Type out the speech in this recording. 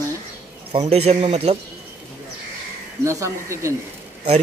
Foundation में मतलब नशा मुक्ति केंद्र।